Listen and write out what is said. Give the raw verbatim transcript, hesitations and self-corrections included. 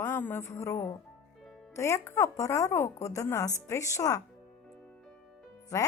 Вами в гру. То яка пора року до нас прийшла?